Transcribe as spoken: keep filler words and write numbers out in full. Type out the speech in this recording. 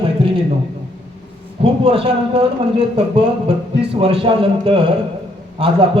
मैत्रिणींनो, खूप वर्षानंतर, म्हणजे तब्बल बत्तीस वर्षानंतर आज आपण.